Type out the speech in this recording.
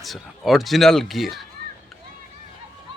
আচ্ছা, অরিজিনাল গির।